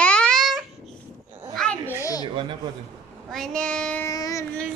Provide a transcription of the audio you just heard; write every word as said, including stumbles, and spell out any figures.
Adik. Tunjuk warna apa tu? Warna.